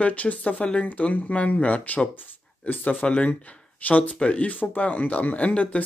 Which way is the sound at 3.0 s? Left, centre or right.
Left.